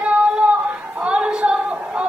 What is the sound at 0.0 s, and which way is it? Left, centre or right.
Child singing, centre.